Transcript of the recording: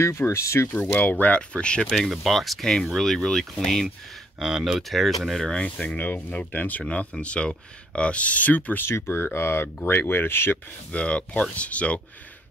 Super, super well wrapped for shipping. The box came really, really clean. No tears in it or anything, no dents or nothing. So super, super great way to ship the parts. So